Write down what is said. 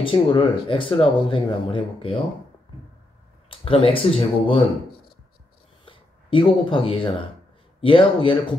이 친구를 x라고 선생님이 한번 해볼게요. 그럼 x제곱은 이거 곱하기 얘잖아. 얘하고 얘를.